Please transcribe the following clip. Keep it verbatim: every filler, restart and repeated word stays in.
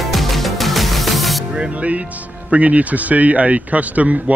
We're in Leeds, bringing you to see a custom